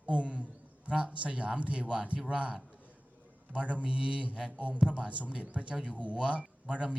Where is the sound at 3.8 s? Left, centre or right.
Right.